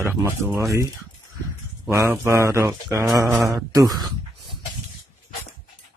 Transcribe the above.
Warahmatullahi wabarakatuh.